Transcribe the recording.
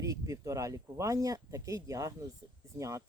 Рік-півтора лікування, такий діагноз знятий.